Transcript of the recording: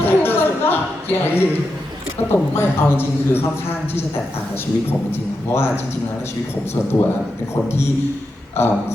ทุกคนก็ ก็ตรง ไม่เอาจริงๆ คือค่อนข้างที่จะแตกต่างกับชีวิตผมจริงๆ เพราะว่าจริงๆ แล้วในชีวิตผมส่วนตัวครับเป็นคนที่